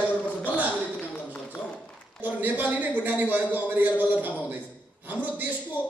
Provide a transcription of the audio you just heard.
गर्नुपर्छ, बल्ल हामीले त्यो काम गर्न सक्छौँ। तर नेपाली नै भुटानी भएको अमेरिकाले बल्ल थाहा पाउँदैछ। हाम्रो देशको।